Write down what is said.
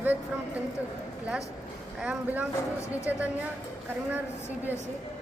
Vivek from 10th class. I am belongs to Sri Chaitanya Karimnagar CBSE.